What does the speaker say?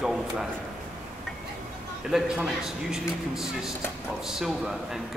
Gold value. Electronics usually consist of silver and